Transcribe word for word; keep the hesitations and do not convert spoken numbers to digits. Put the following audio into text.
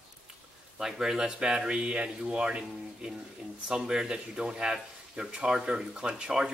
like very less battery, and you are in, in, in somewhere that you don't have your charger, you can't charge.